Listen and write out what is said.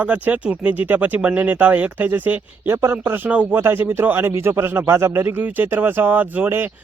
સ્વાગત છે. ચૂંટણી જીત્યા પછી બંને નેતાઓ એક થઈ જશે એ પણ પ્રશ્ન ઊભો થાય છે મિત્રો. અને બીજો પ્રશ્ન, ભાજપ ડરી ગયું ચૈતર વસાવા જોડે?